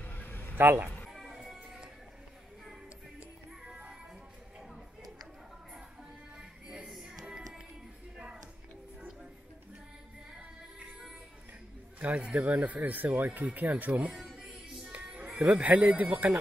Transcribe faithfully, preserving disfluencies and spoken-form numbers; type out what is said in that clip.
طلع. Guys، دابا أنا في L C Waikiki. هانتوما دابا بحال هادي باقي.